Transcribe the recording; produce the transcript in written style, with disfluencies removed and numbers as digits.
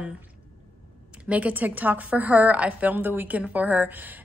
Make a TikTok for her. I filmed the weekend for her.